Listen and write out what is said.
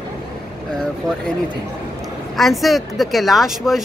For anything. And sir, the Kailash version.